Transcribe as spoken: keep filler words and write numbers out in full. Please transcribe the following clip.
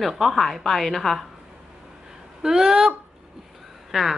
เดี๋ยวก็หายไปนะคะ ปึ๊บ อ่า